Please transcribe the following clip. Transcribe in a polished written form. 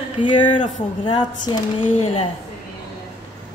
Beautiful, grazie mille.